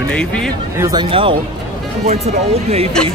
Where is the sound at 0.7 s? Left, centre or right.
Centre.